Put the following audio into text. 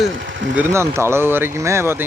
இங்கேருந்து அந்த அளவு வரைக்குமே பார்த்தீங்கன்னா.